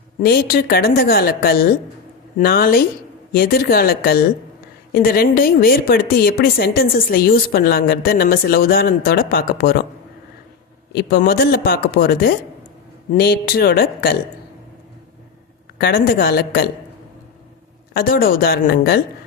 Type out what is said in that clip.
நேற்று கடந்த கால கல், நாளை எதிர்கால கல். இந்த ரெண்டையும் வேறுபடுத்தி எப்படி சென்டென்சஸில் யூஸ் பண்ணலாங்கிறத நம்ம சில உதாரணத்தோட பார்க்க போகிறோம். இப்போ முதல்ல பார்க்க போகிறது நேற்றோட கல், கடந்த கால கல். அதோட உதாரணங்கள்.